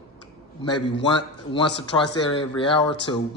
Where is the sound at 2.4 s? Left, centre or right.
Centre.